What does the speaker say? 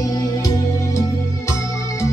(no speech)